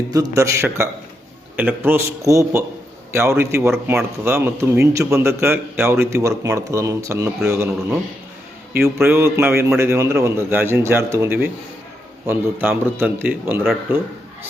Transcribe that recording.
ವಿದ್ಯುತ್ ದರ್ಶಕ ಎಲೆಕ್ಟ್ರೋಸ್ಕೋಪ್ ಯಾವ ರೀತಿ ವರ್ಕ್ ಮಾಡ್ತದ ಮತ್ತು ಮಿಂಚು ಬಂಧಕ ಯಾವ ರೀತಿ ವರ್ಕ್ ಮಾಡ್ತದ ಅನ್ನೋ ಒಂದು ಸಣ್ಣ ಪ್ರಯೋಗ ನೋಡೋಣ. ಈ ಪ್ರಯೋಗಕ್ಕೆ ನಾವು ಏನು ಮಾಡಿದ್ದೀವಿ ಅಂದ್ರೆ, ಒಂದು ಗಾಜಿನ ಜಾರ್ ತೊಗೊಂಡಿವಿ, ಒಂದು ತಾಮ್ರದ ತಂತಿ, ಒಂದು ರಟ್ಟು.